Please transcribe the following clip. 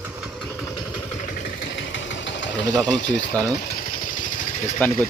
రెండు జతలు చూపిస్తాను. ప్రస్తుతానికి.